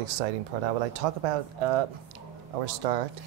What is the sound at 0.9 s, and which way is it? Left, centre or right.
Speech, right.